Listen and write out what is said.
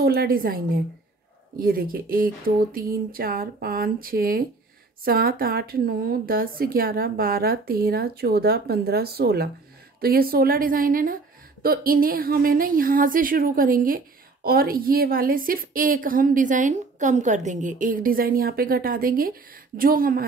16 design है। ये देखिए 1 2 3 4 5 6 7 8 9 10 11 12 13 14 15 16। तो ये 16 डिज़ाइन है ना। तो इन्हें हम है ना यहाँ से शुरू करेंगे और ये वाले सिर्फ एक हम डिज़ाइन कम कर देंगे, एक डिज़ाइन यहाँ पे घटा देंगे। जो हमारे।